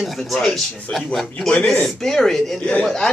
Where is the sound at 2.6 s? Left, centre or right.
Left.